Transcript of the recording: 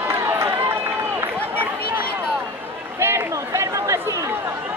Quando è finito? Fermo, fermo così.